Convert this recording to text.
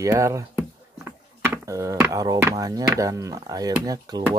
Biar aromanya dan airnya keluar.